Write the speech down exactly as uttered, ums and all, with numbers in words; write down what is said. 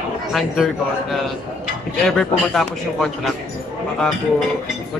Handler ko na if ever po matapos yung contract, baka po.